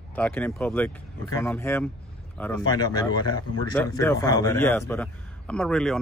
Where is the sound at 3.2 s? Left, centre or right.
Left.